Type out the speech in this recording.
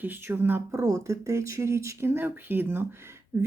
Човна проти течії річки, необхідно.